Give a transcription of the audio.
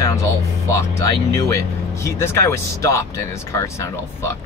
Sounds all fucked. I knew it. This guy was stopped and his car sounded all fucked.